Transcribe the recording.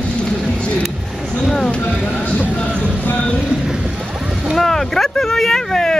No, gratulujemy!